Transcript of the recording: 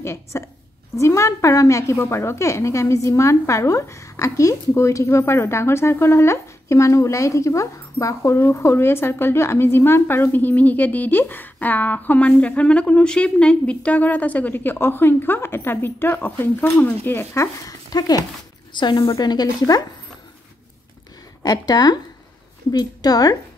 যিমান পাৰোঁ আমি আঁকিব পাৰোঁ, অ'কে। এনেকৈ আমি যিমান পাৰোঁ আঁকি গৈ থাকিব পাৰোঁ। ডাঙৰ চাৰ্কল হ'লে সিমানো ওলাই থাকিব বা সৰু সৰুৱে চাৰ্কল দিওঁ, আমি যিমান পাৰোঁ মিহি মিহিকৈ দি দি সমান ৰেখাৰ, মানে কোনো শ্বেপ নাই, বৃত্ত আকাৰত আছে, গতিকে অসংখ্য, এটা বৃত্তৰ অসংখ্য সমমিতি ৰেখা থাকে। 6 নম্বৰটো এনেকৈ লিখিবা, এটা বৃত্তৰ।